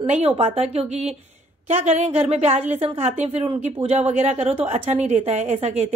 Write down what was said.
नहीं हो पाता, क्योंकि क्या करें, घर में प्याज लहसुन खाते हैं, फिर उनकी पूजा वगैरह करो तो अच्छा नहीं रहता है, ऐसा कहते।